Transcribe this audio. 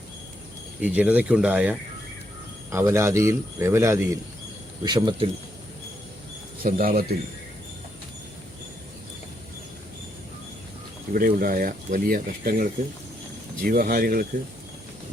ഈ ജനതയ്ക്കുണ്ടായ അവലാതിയിൽ, വേവലാതിയിൽ, വിഷമത്തിൽ, സന്താപത്തിൽ ഇവിടെയുണ്ടായ വലിയ നഷ്ടങ്ങൾക്ക്, ജീവഹാനികൾക്ക്.